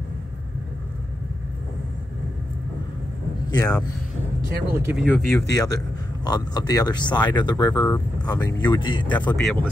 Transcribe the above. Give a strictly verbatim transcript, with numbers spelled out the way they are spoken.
Yeah, can't really give you a view of the other on of the other side of the river. I mean, you would definitely be able to